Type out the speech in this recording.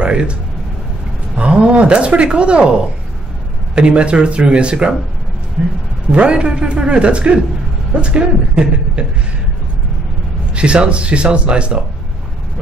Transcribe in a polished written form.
Right. Oh, that's pretty cool though. And you met her through Instagram? Right. That's good. That's good. She sounds nice though.